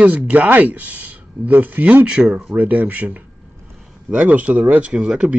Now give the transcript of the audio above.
Guice, the future redemption. That goes to the Redskins. That could be